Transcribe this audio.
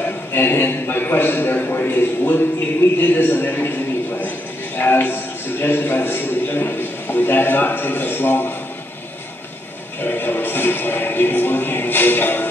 And my question therefore is, if we did this on every community plan, as suggested by the city attorney, would that not take us longer? Kevin Keller, City Planning. We've been working with our